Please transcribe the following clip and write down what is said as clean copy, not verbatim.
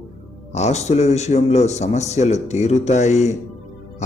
ఆస్తుల విషయంలో సమస్యలు తీరుతాయి.